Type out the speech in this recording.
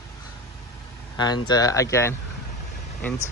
And again, in